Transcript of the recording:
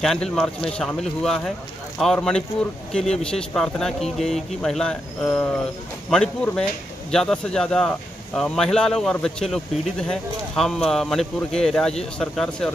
Candle march में शामिल हुआ है और मणिपुर के लिए विशेष प्रार्थना की गई कि महिला मणिपुर में ज़्यादा से ज़्यादा महिला लोग और बच्चे लोग पीड़ित हैं। हम मणिपुर के राज्य सरकार से और